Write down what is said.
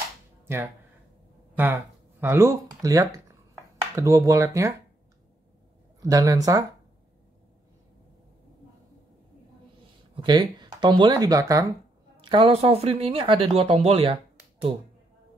Ya. Nah, lalu lihat kedua buah LED-nya dan lensa. Oke, tombolnya di belakang. Kalau Sofirn ini ada dua tombol ya. Tuh.